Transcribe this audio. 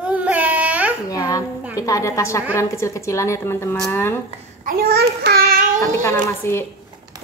Ya, kita ada tasyakuran kecil-kecilan ya teman-teman. Tapi karena masih